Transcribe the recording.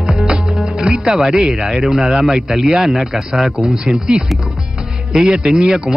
Rita Varera era una dama italiana casada con un científico. Ella tenía como